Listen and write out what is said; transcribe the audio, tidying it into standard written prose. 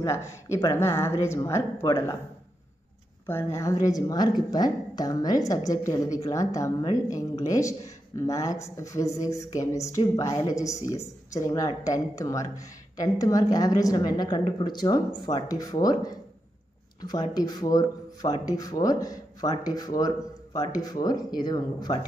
இப்போ நம்ம average mark போடலாம். பாருங்கள், ஆவரேஜ் மார்க் இப்போ தமிழ் சப்ஜெக்ட் எழுதிக்கலாம். Tamil, English, maths, physics, chemistry, biology, CS. சரிங்களா? 10th mark average நம்ம என்ன கண்டுபிடிச்சோம்? 44 44 44 44 44. இது உங்கள் 40.